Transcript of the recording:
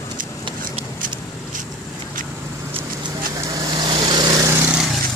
(no speech)